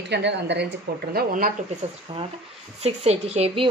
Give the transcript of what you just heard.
800 அந்த ரேஞ்சுக்கு போட்டிருந்தோம். 1 R 2 pieces இருக்காங்க. 680 ஹெவி.